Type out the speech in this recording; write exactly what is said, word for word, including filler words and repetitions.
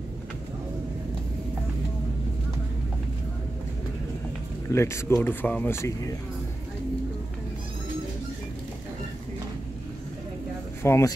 Let's go to pharmacy here. Pharmacy.